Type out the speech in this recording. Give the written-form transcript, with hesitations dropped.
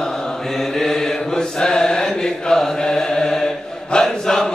मेरे हुसैन का है। हर।